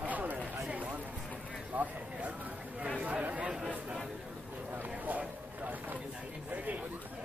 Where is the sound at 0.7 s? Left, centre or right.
Right.